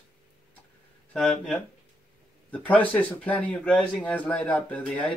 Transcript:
So, you know, the process of planning your grazing as laid out by the